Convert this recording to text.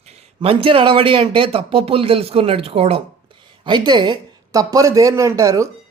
మంచి నడవడి అంటే తప్పొప్పులు తెలుసుకుని నడుచుకోవడం. అయితే తప్పని దేన్ని అంటారు?